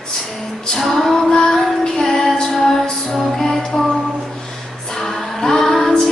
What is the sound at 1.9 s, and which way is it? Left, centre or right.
Music, centre.